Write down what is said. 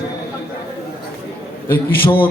এই কিশোর।